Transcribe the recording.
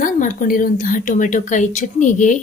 ನಾನು ಮಾಡ್ಕೊಂಡಿರುವಂತಹ ಟೊಮೆಟೊ ಕಾಯಿ ಚಟ್ನಿಗೆ.